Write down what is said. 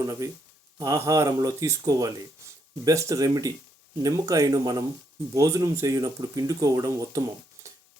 ఆహారంలో తీసుకోవాలి. Best remedy నిమ్మకాయను మనం భోజనం చేయునప్పుడు పిండుకోవడం ఉత్తమం.